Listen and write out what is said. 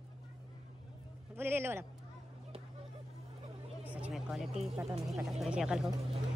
बोले ले लो वाला। सच में क्वालिटी का तो नहीं पता, थोड़ी सी अकल हो।